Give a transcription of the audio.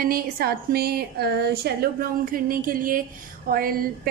मैंने साथ में शैलो ब्राउन करने के लिए ऑयल।